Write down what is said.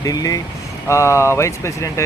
Delhi vice president.